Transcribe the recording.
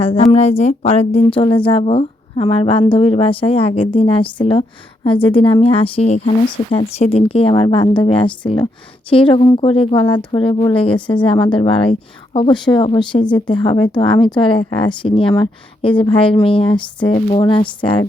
আমরা এই যে পরের দিন চলে যাব আমার বান্ধবীর বাসায়। আগের দিন আসছিল, যেদিন আমি আসি এখানে সেদিনকেই আমার বান্ধবী আসছিল। সেই রকম করে গলা ধরে বলে গেছে যে আমাদের বাড়ি অবশ্যই অবশ্যই যেতে হবে। তো আমি তো আর একা আসিনি, আমার এই যে ভাইয়ের মেয়ে আসছে, বোন আসছে, আর।